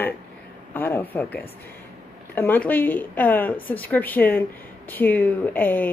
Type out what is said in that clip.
Autofocus. A monthly subscription to a